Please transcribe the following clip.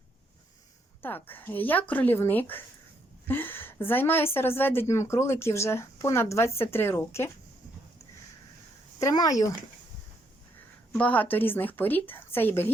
Так, я кролівник. Займаюся розведенням кроликів вже понад 23 роки. Тримаю багато різних порід. Це і